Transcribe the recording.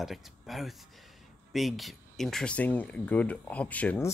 Both big, interesting, good options.